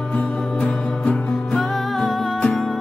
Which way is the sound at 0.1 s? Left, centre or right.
Centre.